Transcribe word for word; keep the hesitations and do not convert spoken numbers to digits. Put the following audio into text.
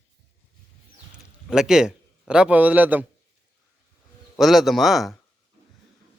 Lucky రాపా, వదిలేద్దాం, వదిలేద్దామా?